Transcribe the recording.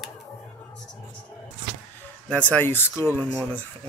That's how you school them on